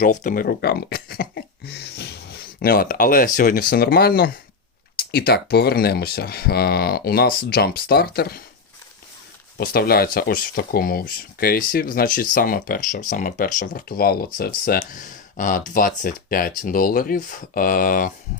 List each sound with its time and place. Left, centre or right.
0.0 s speech: left
9.6 s speech: left